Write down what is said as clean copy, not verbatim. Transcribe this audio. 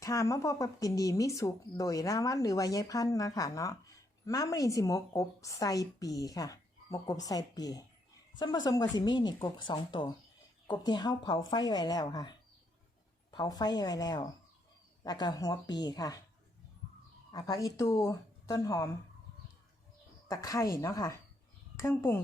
ค่ะมาพบกับกินดีมีสุขโดยลาวัลย์หรือว่ายายพันธุ์นะคะเนาะมามื้อนี้สิหมกกบใส่ปีค่ะหมกกบใส่ปี ส่วนผสมก็สิมีนี่กบสองตัว กบที่เฮาเผาไฟไว้แล้วค่ะ เผาไฟไว้แล้ว แล้วก็หัวปีค่ะ ผักอีตูต้นหอม ตะไคร้เนาะค่ะ เครื่องปรุง